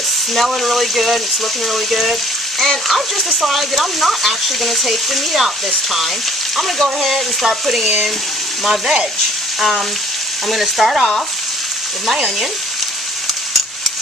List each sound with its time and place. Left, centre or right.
0.3 s speech: centre
6.5 s speech: centre
7.8 s frying: centre
10.5 s speech: centre